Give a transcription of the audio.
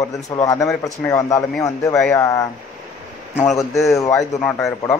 வருதுன்னு சொல்லுவாங்க. அந்த மாதிரி பிரச்சனைகள் வந்தாலுமே வந்து உங்களுக்கு வந்து வாய் துர்நாற்றம் ஏற்படும்.